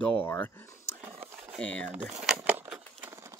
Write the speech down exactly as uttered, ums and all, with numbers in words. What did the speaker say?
Dar. And